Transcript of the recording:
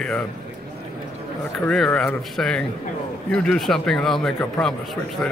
A career out of saying, you do something and I'll make a promise, which they